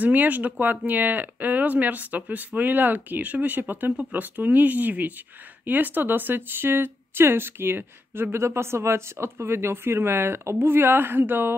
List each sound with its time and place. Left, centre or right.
0.0 s speech: right